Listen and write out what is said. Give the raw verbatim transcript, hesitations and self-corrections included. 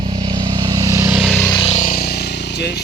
जय.